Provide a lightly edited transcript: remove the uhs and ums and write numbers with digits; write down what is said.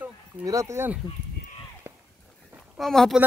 Mírate, ya. Vamos a poner.